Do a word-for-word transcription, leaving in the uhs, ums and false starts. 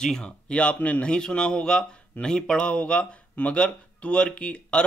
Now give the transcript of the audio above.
जी हाँ, ये आपने नहीं सुना होगा, नहीं पढ़ा होगा, मगर तुअर की।